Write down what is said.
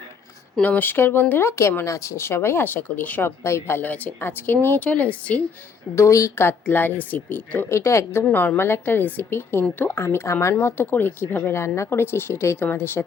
নমস্কার বন্ধুরা, কেমন আছেন সবাই? আশা করি সবাই ভালো আছেন। আজকে নিয়ে চলে এসেছি দই কাতলা রেসিপি। তো এটা একদম নর্মাল একটা রেসিপি, কিন্তু আমি আমার মতো করে কিভাবে রান্না করেছি সেটাই তোমাদের সাথে।